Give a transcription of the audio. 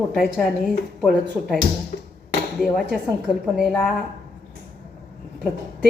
लोटायचं आणि पळत सुटायचं. देवाच्या संकल्पनेला प्रत्येक.